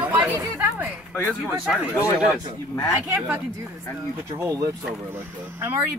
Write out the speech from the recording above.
Why do you do it that way? Oh, you guys are going sideways. Go like this. I can't fucking do this though. And you put your whole lips over it like that. I'm already.